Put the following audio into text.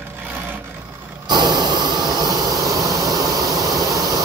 (no speech)